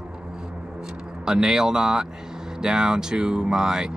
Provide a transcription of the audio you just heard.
A nail knot down to my